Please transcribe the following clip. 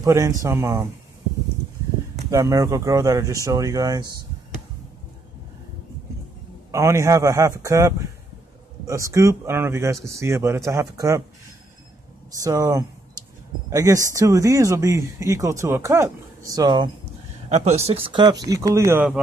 Put in some that Miracle Gro that I just showed you guys. I only have a half a cup, a scoop. I don't know if you guys can see it, but it's a half a cup. So I guess two of these will be equal to a cup. So I put 6 cups equally of